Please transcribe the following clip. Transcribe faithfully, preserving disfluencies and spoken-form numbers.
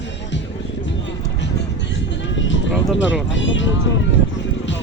Правда, народ?